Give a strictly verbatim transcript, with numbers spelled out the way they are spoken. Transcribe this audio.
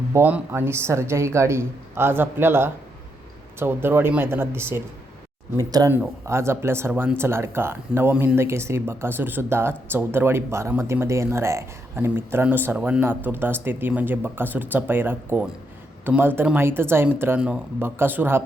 Bomb आणि सर्जा ही गाडी आज आपल्याला चौधरवाडी मैदानात दिसेल. मित्रांनो, आज आपल्या सर्वांचा लाडका नवम हिंद केसरी बकासूरसुद्धा चौधरवाडी बारामतीमध्ये येणार आहे. आणि मित्रांनो, सर्वांना आतुरता असते ती म्हणजे बकासूरचा पैरा कोण? तुम्हाला तर माहीतच आहे मित्रांनो, बकासूर हा.